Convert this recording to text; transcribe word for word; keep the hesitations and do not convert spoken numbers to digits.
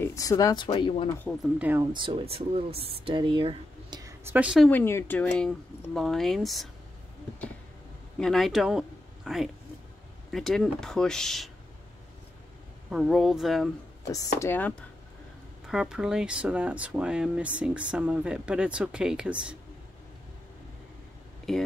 So that's why you want to hold them down so it's a little steadier, especially when you're doing lines. And I don't, I, I didn't push or roll the, the stamp properly, so that's why I'm missing some of it, but it's okay because